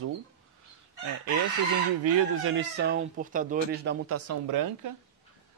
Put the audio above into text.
Esses indivíduos, eles são portadores da mutação branca.